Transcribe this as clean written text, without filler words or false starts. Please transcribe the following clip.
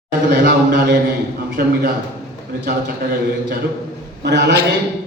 ఎలా ఉండాలి అనే అంశం మీద మరి చాలా చక్కగా వివరించారు. మరి అలాగే.